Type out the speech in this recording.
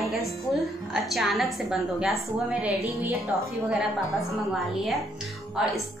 का स्कूल अचानक से बंद हो गया। सुबह में रेडी हुई है, टॉफ़ी वगैरह पापा से मंगवा ली है और इस।